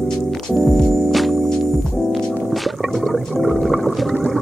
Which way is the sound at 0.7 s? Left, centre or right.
Centre.